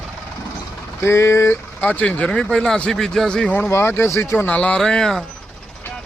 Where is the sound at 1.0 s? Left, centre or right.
Left.